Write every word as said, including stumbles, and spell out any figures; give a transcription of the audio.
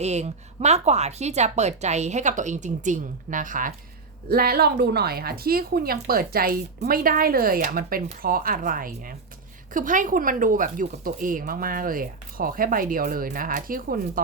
เองมากกว่าที่จะเปิดใจให้กับตัวเองจริง ๆนะคะ และลองดูหน่อยค่ะ ที่คุณยังเปิดใจไม่ได้เลยอ่ะมันเป็นเพราะอะไรนะ คือไพ่คุณมันดูแบบอยู่กับตัวเองมากๆเลยอ่ะขอแค่ใบเดียวเลยนะคะ ที่คุณตอน